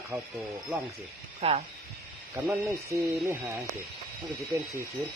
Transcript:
เข้าตัวร่องสิ ค่ะ กันมันไม่ซีไม่หางสิมันก็จะเป็น40